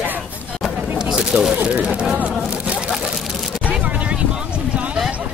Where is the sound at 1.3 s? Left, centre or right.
Right.